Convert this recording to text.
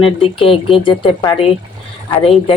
দিকে এগিয়ে যেতে পারি। আর এই।